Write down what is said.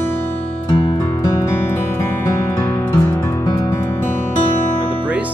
Now the brace